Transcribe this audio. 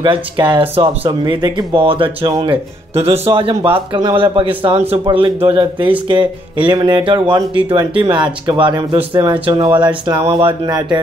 Guys कैसे हो आप सब, उम्मीद है कि बहुत अच्छे होंगे। तो दोस्तों आज हम बात करने वाले हैं पाकिस्तान सुपर लीग 2023 के eliminator 1 T20 match के बारे में। दोस्तों मैच होने वाला है इस्लामाबाद यूनाइटेड।